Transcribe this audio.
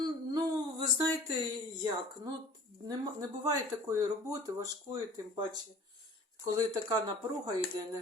Ну, ви знаєте як? Ну, не буває такої роботи важкої, тим паче, коли така напруга йде.